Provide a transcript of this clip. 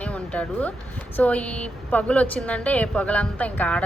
ఉంటాడు. సో ఈ పగులు వచ్చిందంటే పొగలంతా ఇంకా ఆడ.